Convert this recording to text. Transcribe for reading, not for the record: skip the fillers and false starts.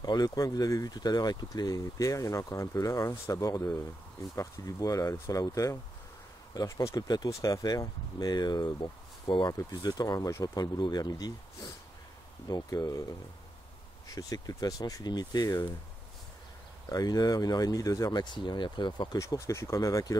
Alors le coin que vous avez vu tout à l'heure avec toutes les pierres, il y en a encore un peu là, hein, ça borde une partie du bois là, sur la hauteur. Alors je pense que le plateau serait à faire, mais bon, faut avoir un peu plus de temps, hein. Moi je reprends le boulot vers midi. Donc je sais que de toute façon je suis limité à 1 heure, 1h30, 2 heures maxi. Hein, et après il va falloir que je cours parce que je suis quand même à 20 km.